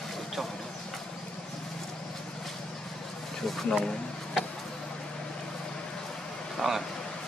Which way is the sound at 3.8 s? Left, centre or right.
Centre.